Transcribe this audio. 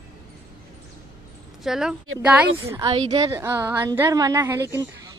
चलो गाइस, इधर अंदर मना है लेकिन।